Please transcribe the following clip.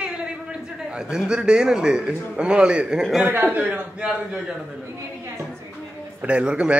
അതെന്തൊരു ഡെയിനല്ലേ നമ്മളളി. ഇവിടെ എല്ലാവർക്കും.